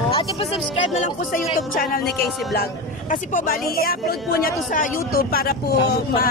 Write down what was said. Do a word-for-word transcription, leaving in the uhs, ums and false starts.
Ate po, subscribe na lang po sa YouTube channel ni K C Vlog. Kasi po, bali, i-upload po niya to sa YouTube para po ma-